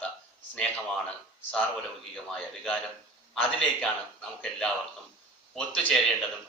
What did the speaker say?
സ്നേഹമാണ് സാർവലൗകികമായ വികാരം. അതിലേക്കാണ് നമുക്കെല്ലാവർക്കും ഒത്തുചേരേണ്ടതും.